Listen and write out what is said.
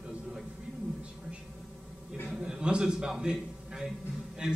Because they're like, freedom of expression, you know, unless it's about me, right? And